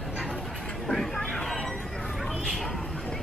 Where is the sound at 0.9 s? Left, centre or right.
Centre.